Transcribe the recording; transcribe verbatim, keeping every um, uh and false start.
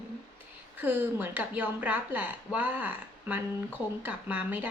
คือเหมือนกับยอมรับแหละว่ามันคงกลับมาไม่ได้